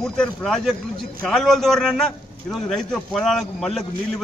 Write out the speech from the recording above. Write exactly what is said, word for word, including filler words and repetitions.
పూర్తయిన ప్రాజెక్టు నుంచి కాలువల ద్వారా ఈరోజు రైతుల పొలాలకు మళ్లకు నీళ్లు.